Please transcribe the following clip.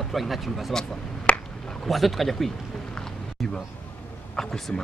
Abaturanyi nta kintu baza bava. Waza tukajya kwiga. Iba akosema.